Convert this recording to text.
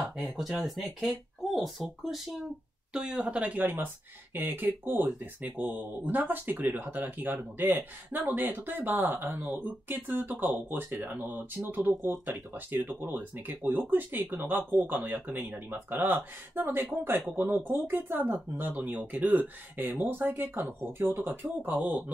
こちらですね、血行促進という働きがあります。血行をですね、こう、促してくれる働きがあるので、なので、例えば、うっ血とかを起こして、血の滞ったりとかしているところをですね、結構良くしていくのが効果の役目になりますから、なので、今回ここの高血圧などにおける、毛細血管の補強とか強化を